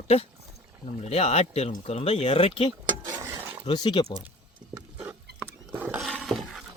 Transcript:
நம்மளுடைய ஆட்டு எலும்பு குழம்பை இறக்கி ருசிக்க போகிறோம்.